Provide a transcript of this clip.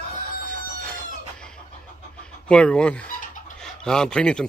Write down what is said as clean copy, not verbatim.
Hello everyone. I'm cleaning some